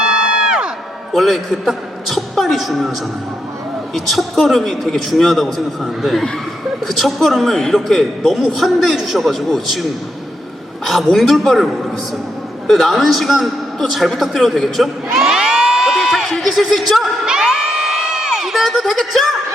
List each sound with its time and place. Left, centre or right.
0.0 s crowd: centre
1.1 s a man's voice: centre
3.9 s a man's voice: centre
10.8 s a man's voice: centre
15.2 s crowd: centre
16.3 s a man's voice: centre
17.6 s crowd: centre
18.7 s a man's voice: centre